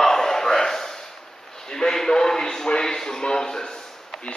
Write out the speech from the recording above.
Oppressed. He made known his ways to Moses, his